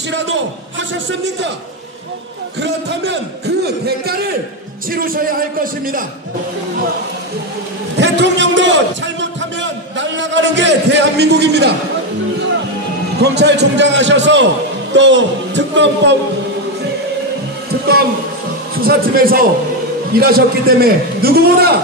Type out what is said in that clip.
라도 하셨습니까? 그렇다면 그 대가를 치르셔야 할 것입니다. 대통령도 잘못하면 날아가는 게 대한민국입니다. 검찰총장 하셔서 또 특검 수사팀에서 일하셨기 때문에 누구보다.